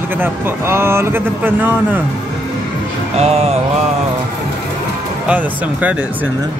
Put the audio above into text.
Look at that. Oh, look at the banana. Oh, wow. Oh, there's some credits in there.